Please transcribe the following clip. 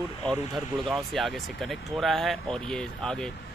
और उधर गुड़गांव से आगे से कनेक्ट हो रहा है और ये आगे।